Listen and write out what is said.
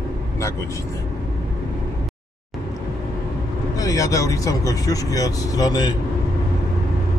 Na godzinę. No i jadę ulicą Kościuszki od strony